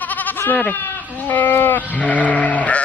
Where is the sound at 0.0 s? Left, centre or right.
Left.